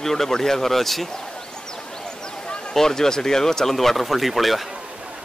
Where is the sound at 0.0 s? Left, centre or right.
Centre.